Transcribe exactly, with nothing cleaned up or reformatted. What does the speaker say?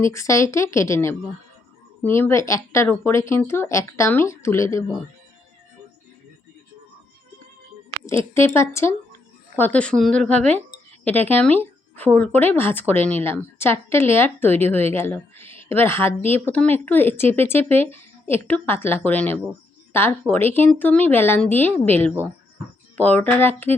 দিক সাইডে কেটে নেব। নিয়ে এবার একটার ওপরে কিন্তু একটা আমি তুলে দেব। দেখতেই পাচ্ছেন কত সুন্দরভাবে এটাকে আমি ফোল্ড করে ভাঁজ করে নিলাম। চারটে লেয়ার তৈরি হয়ে গেল। এবার হাত দিয়ে প্রথমে একটু চেপে চেপে একটু পাতলা করে নেব, তারপরে কিন্তু আমি বেলান দিয়ে বেলবো। পরোটার আকৃতি।